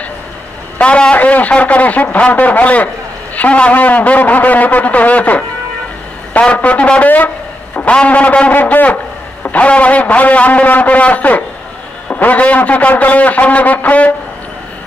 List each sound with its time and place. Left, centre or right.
0.7 s a man's voice: centre
7.7 s a man's voice: centre